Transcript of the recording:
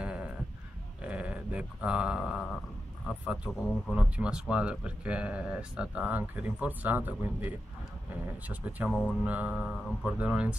Ha fatto comunque un'ottima squadra perché è stata anche rinforzata, quindi ci aspettiamo un Pordenone in